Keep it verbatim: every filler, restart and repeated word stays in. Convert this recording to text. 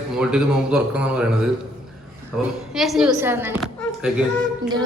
മോൾട്ടിക്ക് നോമ്പ് തുറക്കണം എന്നാണ് പറയണത്. അപ്പം ജ്യൂസ് തന്നെ. കഴിക്ക്. എന്റെ.